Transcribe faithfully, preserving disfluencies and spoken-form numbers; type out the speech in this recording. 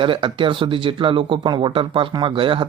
ત્યારે અત્યાર સુધી જેટલા લોકો પણ વોટર પાર્કમાં ગયા હતા.